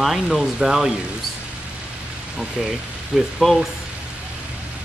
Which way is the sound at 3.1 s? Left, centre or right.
Centre.